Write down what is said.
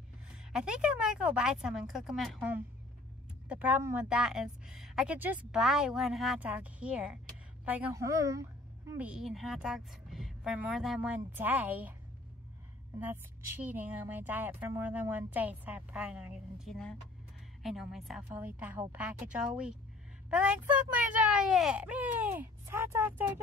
I think I might go buy some and cook them at home. The problem with that is I could just buy one hot dog here. If I go home, I'm gonna be eating hot dogs for more than one day. And that's cheating on my diet for more than one day, so I'm probably not gonna do that. I know myself, I'll eat that whole package all week. But like, fuck my diet! Hot dogs are